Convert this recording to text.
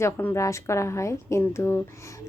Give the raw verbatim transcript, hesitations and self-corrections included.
যখন ব্রাশ করা হয়, কিন্তু।